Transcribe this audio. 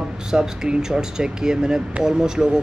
सब screenshots check किए मैंने, ऑलमोस्ट लोगों।